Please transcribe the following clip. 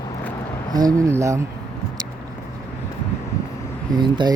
Ayun lang. Hihintay.